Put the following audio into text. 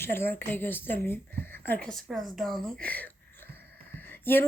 Arkayı göstermeyeyim. Arkası biraz dağınık. Yeni.